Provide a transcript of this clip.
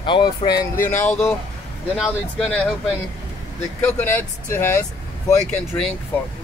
Our friend Leonaldo. Leonaldo is gonna open the coconut to us for he can drink for